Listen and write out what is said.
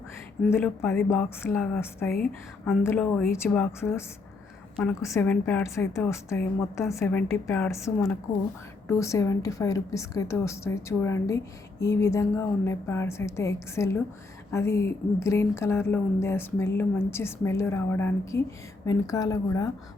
ఇందులో 10 బాక్స్ లాగా వస్తాయి. అందులో ఈచ్ బాక్సెస్ మనకు 7 ప్యాడ్స్ అయితే వస్తాయి. మొత్తం 70 ప్యాడ్స్ మనకు 275 రూపీస్కి అయితే వస్తాయి. చూడండి, ఈ విధంగా ఉన్నాయి ప్యాడ్స్ అయితే. ఎక్సెల్ అది గ్రీన్ కలర్లో ఉంది. ఆ స్మెల్ మంచి స్మెల్ రావడానికి వెనకాల కూడా.